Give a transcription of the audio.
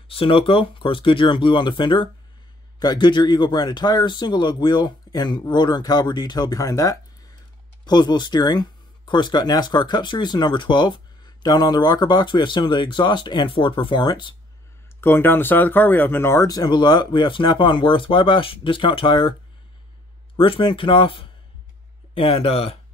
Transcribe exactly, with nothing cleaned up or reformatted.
Sunoco, of course, Goodyear and blue on the fender. Got Goodyear Eagle branded tires, single lug wheel, and rotor and caliper detail behind that. Posable steering. Of course, got NASCAR Cup Series in number twelve. Down on the rocker box, we have some of the exhaust and Ford Performance. Going down the side of the car, we have Menards, and below we have Snap-on Worth, Wabash, Discount Tire, Richmond, Knauf, and uh,